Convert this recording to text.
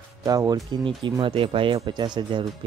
તો આ હોડકીની કિંમત એ ભાઈએ 50,000 રૂપિયા.